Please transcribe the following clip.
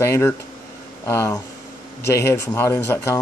Standard J-head from hotends.com.